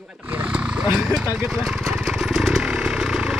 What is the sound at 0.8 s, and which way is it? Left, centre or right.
Vehicle, centre.